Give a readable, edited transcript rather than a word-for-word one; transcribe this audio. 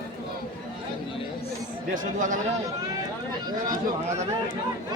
150 দেওয়া যাবে না, কিছু ভাঙা যাবে।